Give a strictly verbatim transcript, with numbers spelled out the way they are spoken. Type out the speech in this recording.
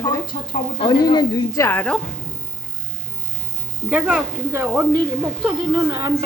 저, 저보다 언니는 누군지 알아? 내가 이제 언니 목소리는 안.